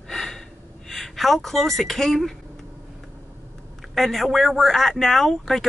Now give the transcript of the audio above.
How close it came and where we're at now. Like,